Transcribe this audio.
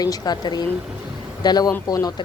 Orange Catherine. Dalawang puno.